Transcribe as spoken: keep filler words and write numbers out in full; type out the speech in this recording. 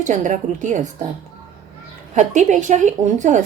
चंद्राकृती असतात. हत्तीपेक्षाही उंच.